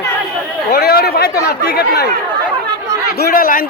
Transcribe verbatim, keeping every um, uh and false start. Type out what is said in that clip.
ওরে ওরে পাইতো না, টিকিট নাই, দুইটা লাইন।